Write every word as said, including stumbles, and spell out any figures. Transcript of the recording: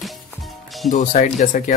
दो साइड जैसा कि।